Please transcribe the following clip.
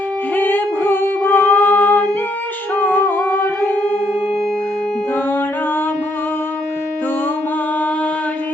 হে ভুবনেশ্বর, দাঁড়াবো তোমার।